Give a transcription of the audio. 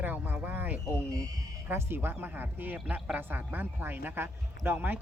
เรามาไหว้องค์พระศิวะมหาเทพณปราสาทบ้านไพลนะคะ ดอกไม้